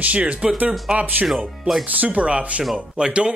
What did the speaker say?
shears, but they're optional, like super optional. Like, don't